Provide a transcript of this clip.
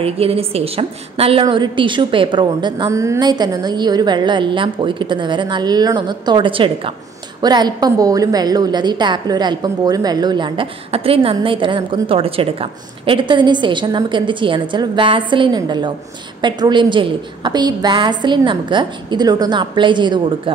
കഴുകിയതിന് ശേഷം നല്ലോണം ഒരു ടിഷ്യൂ പേപ്പർ കൊണ്ട് നന്നായി തന്നെ ഒന്ന് ഈ ഒരു വെള്ളമെല്ലാം പോയി കിട്ടുന്നവരെ നല്ലോണം ഒന്ന് തുടച്ചെടുക്കാം. ഒരല്പം പോലും വെള്ളമില്ലാതെ, ഈ ടാപ്പിൽ ഒരല്പം പോലും വെള്ളമില്ലാണ്ട് അത്രയും നന്നായി തന്നെ നമുക്കൊന്ന് തുടച്ചെടുക്കാം. എടുത്തതിന് ശേഷം നമുക്ക് എന്ത് ചെയ്യാന്ന് വെച്ചാൽ വാസലിൻ ഉണ്ടല്ലോ, പെട്രോളിയം ജെല്ലി. അപ്പോൾ ഈ വാസലിൻ നമുക്ക് ഇതിലോട്ടൊന്ന് അപ്ലൈ ചെയ്ത് കൊടുക്കുക.